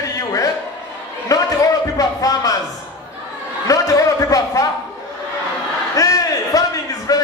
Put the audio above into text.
You, eh? Not all people are farmers. Not all people are farm. Hey, farming is very